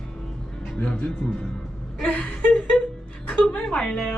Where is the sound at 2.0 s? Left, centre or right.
Left.